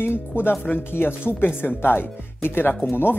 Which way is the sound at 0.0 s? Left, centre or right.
Left.